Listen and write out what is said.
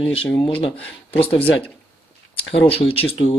Дальнейшем можно просто взять хорошую чистую.